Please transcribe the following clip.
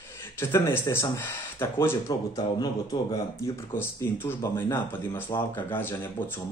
14. sam također progutao mnogo toga i uprkos tim tužbama i napadima Slavka, gađanja bocom.